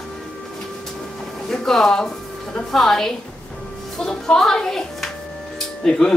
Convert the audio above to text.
You go to the party. To the party! Hey, go.